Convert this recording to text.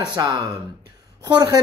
Jorge.